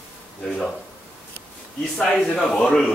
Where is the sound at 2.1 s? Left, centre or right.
Left.